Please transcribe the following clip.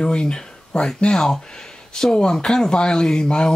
Doing right now. So I'm kind of violating my own.